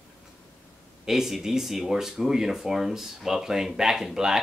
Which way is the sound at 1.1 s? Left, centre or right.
Centre.